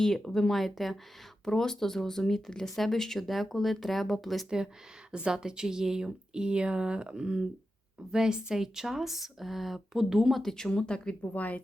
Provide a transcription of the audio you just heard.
І ви маєте просто зрозуміти для себе, що деколи треба плисти за течією. І весь цей час подумати, чому так відбувається.